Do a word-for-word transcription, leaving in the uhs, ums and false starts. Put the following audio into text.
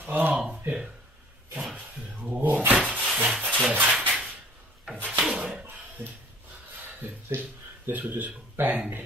Arm here. One, two, one, two, three, four, see, see, this will just bang.